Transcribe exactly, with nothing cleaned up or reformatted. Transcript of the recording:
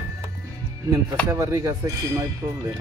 Mientras sea barriga sexy no hay problema.